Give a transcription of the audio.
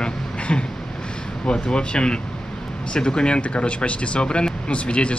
Вот, в общем, все документы, короче, почти собраны. Ну, свидетельство.